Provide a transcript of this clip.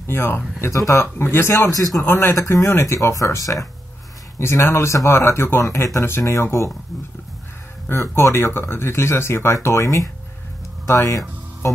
Joo, ja siellä on siis, kun on näitä community offerseja, niin siinähän oli se vaara, että joku on heittänyt sinne jonkun koodi, joka, siis lisenssi, joka ei toimi, tai on.